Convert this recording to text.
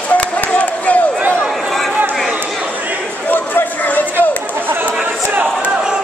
More pressure here, let's go.